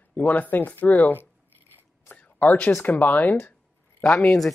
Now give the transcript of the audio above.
You want to think through arches combined. That means if